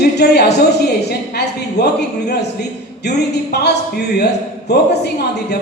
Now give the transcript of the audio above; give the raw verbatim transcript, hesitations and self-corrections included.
Literary Association has been working rigorously during the past few years, focusing on the